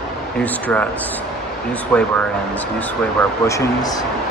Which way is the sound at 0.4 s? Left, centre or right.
Centre.